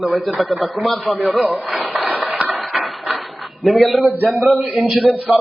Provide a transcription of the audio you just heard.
ವಹಿಸಿರ್ತಕ್ಕಂಥ ಕುಮಾರಸ್ವಾಮಿ ಅವರು ನಿಮಗೆಲ್ಲರಿಗೂ general insurance.